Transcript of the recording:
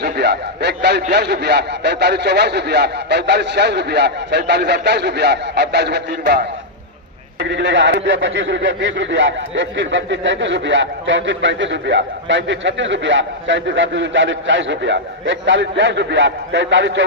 रुपया, 41 42 रुपया, 45 44 रुपया, 45 46 रुपया, 47 48 रुपया, 48 रुपया तीन बार निकलेगा। रुपया, 25 रुपया, 30 रुपया, 31 32 33 रुपया, 34 35 रुपया, 35 36 रुपया, 37 38 40 40 रुपया, 41 42 रुपया, 43।